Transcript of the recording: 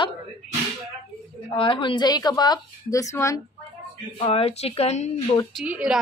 और हुंजई कबाब this one, और chicken बोटी।